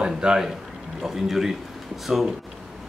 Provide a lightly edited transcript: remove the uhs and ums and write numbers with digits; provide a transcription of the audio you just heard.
And die of injury. So.